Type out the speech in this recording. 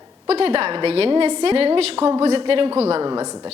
Bu tedavide yeni nesil kompozitlerin kullanılmasıdır.